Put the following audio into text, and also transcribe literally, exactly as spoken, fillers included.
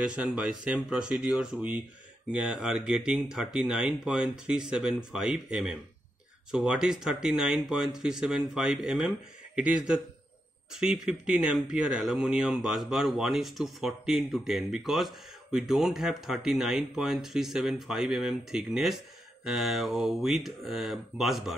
By same procedures we are getting thirty-nine point three seven five millimeters. So what is thirty-nine point three seven five millimeters? It is the three fifteen ampere aluminum bus bar one is to forty into ten, because we don't have thirty-nine point three seven five millimeter thickness uh, with uh, bus bar.